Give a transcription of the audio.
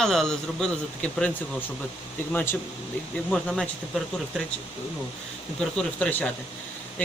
Але зробили за таким принципом, щоб як можна менше температури втрачати.